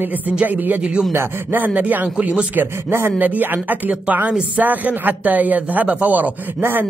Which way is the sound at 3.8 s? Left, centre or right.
Right.